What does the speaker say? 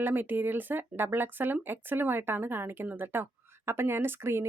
Materials XXLും XLുമായിട്ടാണ് കാണിക്കുന്നത് കേട്ടോ. അപ്പം ഞാൻ സ്ക്രീനിൽ